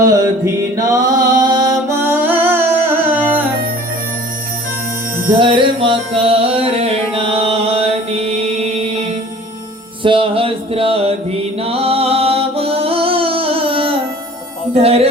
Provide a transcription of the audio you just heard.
अधिनाम धर्म करणानी सहस्राधिनाम धर्म.